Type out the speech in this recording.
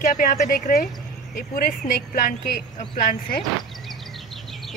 क्या आप यहाँ पे देख रहे हैं, ये पूरे स्नेक प्लांट के प्लांट्स हैं।